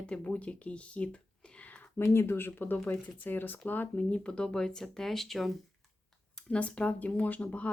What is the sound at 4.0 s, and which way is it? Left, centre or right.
Speech, left.